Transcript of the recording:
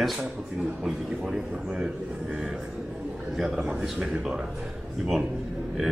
Μέσα από την πολιτική πορεία που έχουμε διαδραματίσει μέχρι τώρα. Λοιπόν,